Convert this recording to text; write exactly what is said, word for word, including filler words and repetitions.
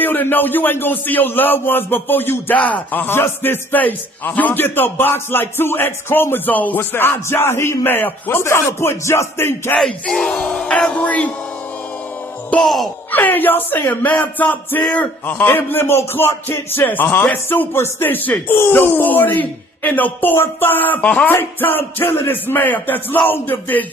To know you ain't gonna see your loved ones before you die. Uh-huh. Just this face. Uh-huh. You get the box like two X chromosomes. What's that? Ajahi math. I'm What's that? trying to put just in case. Every ball. Man, y'all saying math top tier? Uh-huh. Emblem on Clark Kent chest. Uh-huh. That superstition. Ooh. The forty and the four five. Uh-huh. Take time killing this math. That's long division.